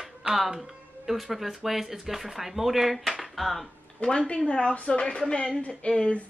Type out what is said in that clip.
It works both ways. It's good for fine motor. One thing that I also recommend is